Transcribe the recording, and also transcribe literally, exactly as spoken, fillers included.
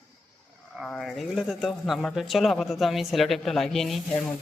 আর এগুলোতে তো number plate. চলো আপাতত আমি সেলো টেপটা লাগিয়ে নিই এর মধ্যে।